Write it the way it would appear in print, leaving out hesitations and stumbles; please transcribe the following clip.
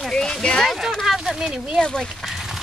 You guys don't have that many. We have like.